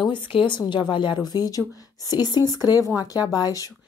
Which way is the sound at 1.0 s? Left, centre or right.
Left.